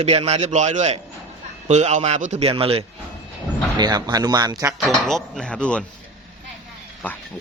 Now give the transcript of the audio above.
ทะเบียนมาเรียบร้อยด้วย ปือเอามาปุ๊บทะเบียนมาเลย นี่ครับหนุมานชักธงรบนะครับทุกคน ไป